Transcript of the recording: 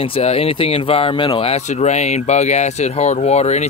Anything environmental, acid rain, bug acid, hard water, anything.